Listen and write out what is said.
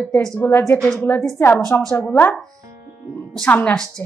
টেস্টগুলা যে টেস্টগুলা দিচ্ছে আমার সমস্যাগুলা সামনে আসছে।